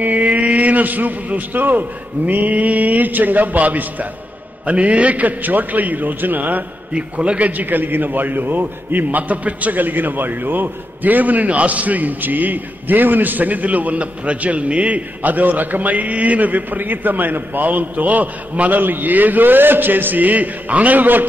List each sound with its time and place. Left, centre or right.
0.0 s a man's voice: right
6.9 s a man's voice: right